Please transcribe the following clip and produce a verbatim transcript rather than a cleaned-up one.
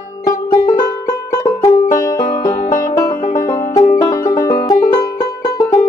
(no speech)